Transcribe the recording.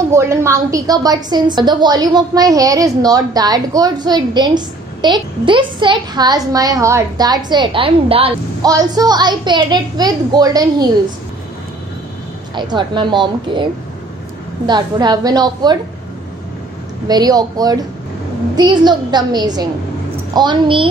golden Maang Tikka, but since the volume of my hair is not that good, so it didn't stick. This set has my heart. That's it. I'm done. Also, I paired it with golden heels. I thought my mom came. That would have been awkward. Very awkward. These looked amazing on me.